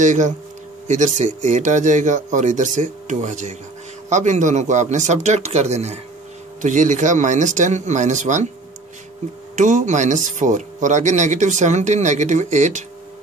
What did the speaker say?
जाएगा, इधर से 8 आ जाएगा और इधर से 2 आ जाएगा। अब इन दोनों को आपने सब्ट्रैक्ट कर देना है। तो ये लिखा -10 -1 2 -4 और आगे -17 -8।